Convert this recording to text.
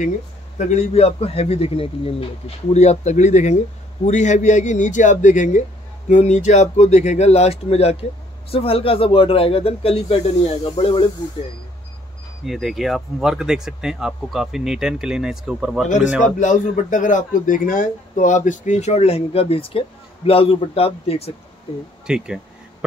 तगड़ी भी आपको हैवी देखने के लिए मिलेगी, पूरी आप तगड़ी देखेंगे पूरी हैवी आएगी। नीचे आप देखेंगे तो नीचे आपको देखेगा लास्ट में जाके सिर्फ हल्का सा बॉर्डर आएगा, then कली पैटर्न ही आएगा, बड़े बड़े बूटे आएंगे। ये देखिए आप वर्क देख सकते हैं, आपको काफी neat and clean है इसके ऊपर वर्क मिलने अगर इसका वाला। ब्लाउज दुपट्टा अगर आपको देखना है तो आप स्क्रीनशॉट लहंगे का भेज के ब्लाउज दुपट्टा आप देख सकते हैं। ठीक है।